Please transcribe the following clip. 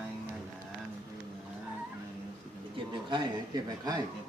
ง่ายๆ นะ ง่ายๆ นะ เจ็บอย่าไข้ เจ็บอย่าไข้ เจ็บ